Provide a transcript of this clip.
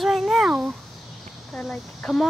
Right now. They're like, come on.